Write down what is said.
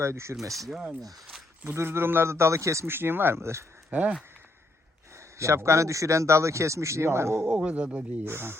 Düşürmez. Yani. Bu durumlarda dalı kesmişliğin var mıdır? He? Şapkanı düşüren dalı kesmişliğin var mı? O kadar da değil ya.